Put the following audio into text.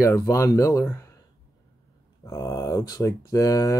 Got a Von Miller. Looks like that.